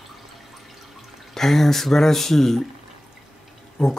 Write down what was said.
大変素晴らしい。